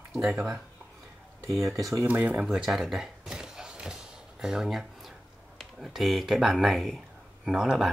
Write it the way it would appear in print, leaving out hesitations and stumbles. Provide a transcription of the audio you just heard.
Đây các bác, thì cái số IMEI em vừa tra được đây. Đây các bác nhé. Thì cái bản này nó là bản.